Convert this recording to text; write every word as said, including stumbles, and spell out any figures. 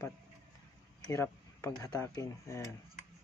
Hirap paghatakin. Ayan.